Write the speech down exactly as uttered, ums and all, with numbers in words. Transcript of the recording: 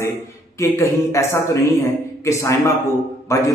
कि कहीं ऐसा तो नहीं है कि साइमा को बाजी।